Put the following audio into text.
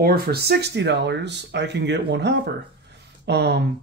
Or for $60, I can get one hopper.